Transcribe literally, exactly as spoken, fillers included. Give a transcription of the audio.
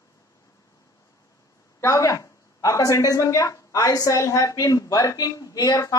क्या हो गया आपका सेंटेंस बन गया, I shall have been working here for।